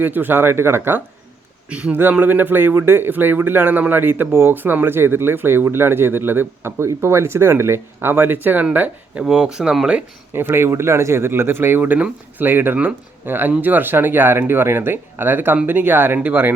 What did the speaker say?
വെച്ച് ഉഷാറായിട്ട് കിടക്കാം. ഇത് നമ്മൾ പിന്നെ ഫ്ലൈവുഡിലാണ് നമ്മൾ അടിയത്തെ ബോക്സ് നമ്മൾ ചെയ്തിട്ടുള്ളത്, ഫ്ലൈവുഡിലാണ് ചെയ്തിട്ടുള്ളത്. അപ്പോൾ ഇപ്പോൾ വലിച്ചത് കണ്ടില്ലേ, ആ വലിച്ച കണ്ട ബോക്സ് നമ്മൾ ഫ്ലൈവുഡിലാണ് ചെയ്തിട്ടുള്ളത്. ഫ്ലൈവുഡിനും സ്ലൈഡറിനും 5 വർഷമാണ് ഗ്യാരണ്ടി പറയുന്നത്. അതായത് കമ്പനി ഗ്യാരണ്ടി പറയുന്നത്.